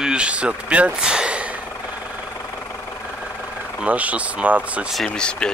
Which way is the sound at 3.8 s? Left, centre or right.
Right.